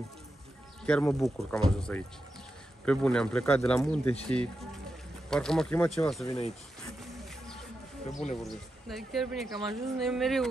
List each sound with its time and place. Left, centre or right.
0.8 s speech: centre
7.0 s music: centre
8.1 s speech: left
8.4 s speech: centre